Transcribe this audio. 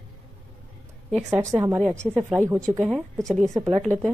एक साइड से हमारे अच्छे से फ्राई हो चुके हैं, तो चलिए इसे पलट लेते हैं।